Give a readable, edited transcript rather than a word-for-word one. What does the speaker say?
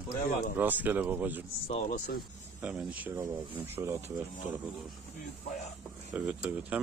Buraya bak. Rastgele babacım. Sağ olasın. Hemen içeri al abicim. Şöyle atıver bu tarafa doğru. Büyük bayağı. Evet. Hemen.